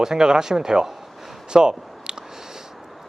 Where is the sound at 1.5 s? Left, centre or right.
Right.